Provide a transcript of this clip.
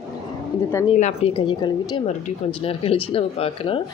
இந்த தண்ணியில் அப்படியே கையை கழுவிட்டு மறுபடியும் கொஞ்ச நேரம் கழித்து நம்ம பார்க்கலாம்.